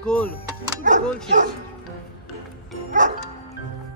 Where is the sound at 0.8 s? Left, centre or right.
Right.